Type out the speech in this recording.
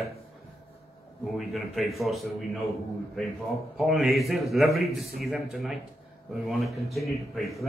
Who we're going to pray for, so we know who we're praying for. Paul and Hazel, it's lovely to see them tonight. But we want to continue to pray for them.